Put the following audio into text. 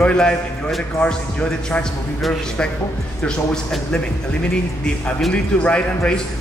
Life, enjoy the cars, enjoy the tracks, but be very respectful. There's always a limit, limiting the ability to ride and race.